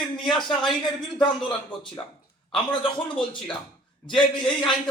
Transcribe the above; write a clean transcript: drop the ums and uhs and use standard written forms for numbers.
নিয়ে আসা আইনের বিরুদ্ধে আন্দোলন করছিলাম, আমরা যখন বলছিলাম যে এই আইনটা।